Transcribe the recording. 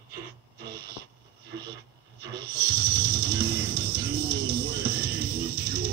We do away with your.